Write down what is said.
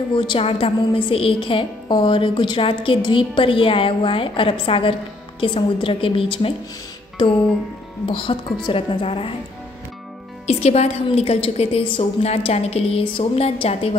वो चार धामों में से एक है और गुजरात के द्वीप पर ये आया हुआ है, अरब सागर के समुद्र के बीच में। तो बहुत खूबसूरत नज़ारा है। इसके बाद हम निकल चुके थे सोमनाथ जाने के लिए। सोमनाथ जाते।